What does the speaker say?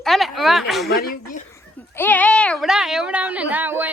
અરે વાહ. અમારી એ એવડા એવડાવને ના હોય.